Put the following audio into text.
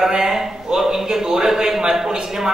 रहे हैं और इनके दौरे को एक महत्वपूर्ण इसलिए।